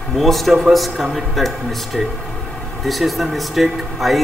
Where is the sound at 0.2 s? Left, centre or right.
Centre.